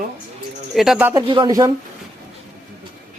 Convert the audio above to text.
এটা দাঁতের কি কন্ডিশন?